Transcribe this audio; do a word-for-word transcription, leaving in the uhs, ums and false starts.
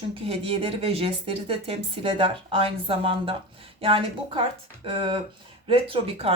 Çünkü hediyeleri ve jestleri de temsil eder aynı zamanda. Yani bu kart e, retro bir kart.